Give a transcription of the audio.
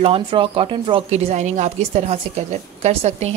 Lawn frock, cotton frock की designing आप किस तरह से कर सकते हैं।